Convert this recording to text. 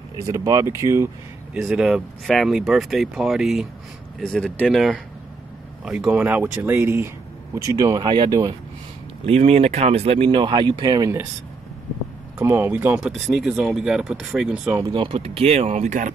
Is it a barbecue? Is it a family birthday party? Is it a dinner? Are you going out with your lady? What you doing? How y'all doing? Leave me in the comments. Let me know how you pairing this. Come on, we gonna put the sneakers on. We gotta put the fragrance on. We gonna put the gear on. We gotta